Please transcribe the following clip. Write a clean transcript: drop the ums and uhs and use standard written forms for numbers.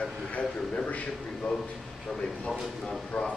Have you had your membership revoked from a public nonprofit?